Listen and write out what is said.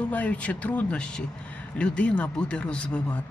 Долаючи труднощі, людина буде розвиватися.